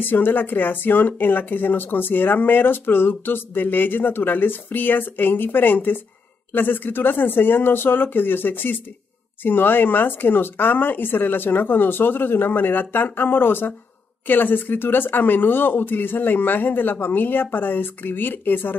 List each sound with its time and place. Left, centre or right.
0.0 s speech: left